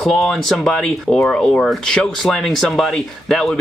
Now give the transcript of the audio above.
Clawing somebody or choke slamming somebody. That would